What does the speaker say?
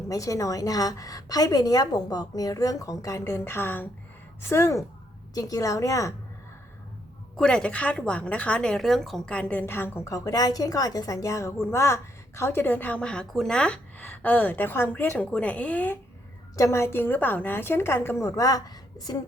ไม่ใช่น้อยนะคะไพ่ใบนี้บ่งบอกในเรื่องของการเดินทาง ซึ่งจริงๆแล้วเนี่ย คุณอาจจะคาดหวังนะคะในเรื่องของการเดินทางของเขาก็ได้ เช่นเขาอาจจะสัญญากับคุณว่าเขาจะเดินทางมาหาคุณนะ แต่ความเครียดของคุณเนี่ยเอ๊ะ จะมาจริงหรือเปล่านะ เช่นการกำหนดว่าสิ้น